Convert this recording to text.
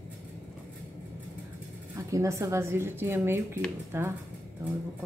Aqui nessa vasilha tinha meio quilo, tá? Então eu vou